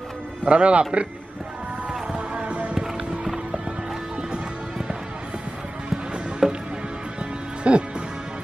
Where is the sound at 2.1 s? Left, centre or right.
Right.